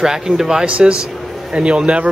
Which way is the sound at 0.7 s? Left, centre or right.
Right.